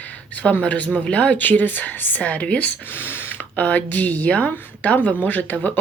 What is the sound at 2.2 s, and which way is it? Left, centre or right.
Speech, left.